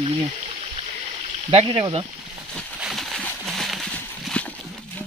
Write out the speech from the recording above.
ब्याक्टेरियाको छ।